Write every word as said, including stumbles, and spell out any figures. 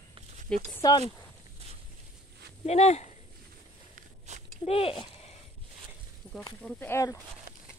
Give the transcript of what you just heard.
Litson. Hindi na. Hindi. Huwag ko kong T L.